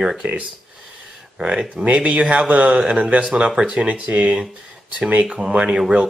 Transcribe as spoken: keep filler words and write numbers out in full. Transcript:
Your case, right? Maybe you have a, an investment opportunity to make money real.